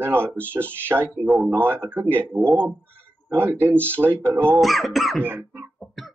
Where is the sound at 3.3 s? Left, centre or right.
Right.